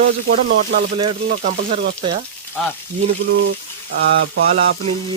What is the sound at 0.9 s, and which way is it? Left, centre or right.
Speech, centre.